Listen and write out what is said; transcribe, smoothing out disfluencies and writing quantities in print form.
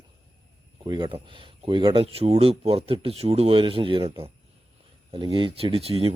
കോഴിക്കാട്ടം ചൂട് പുറത്തിട്ട് ചൂട് പോയതിനു ശേഷം ചെയ്യണം കേട്ടോ, അല്ലെങ്കിൽ ചെടി ചീഞ്ഞ്.